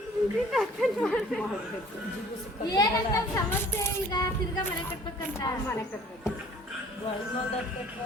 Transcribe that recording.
ಏನಂತ ಸಮಸ್ಯೆ ಈಗ? ತಿರ್ಗಾ ಮನೆ ಕಟ್ಬೇಕಂತ. ಮನೆ ಕಟ್ಬೇಕು. ಇನ್ನೊಂದು.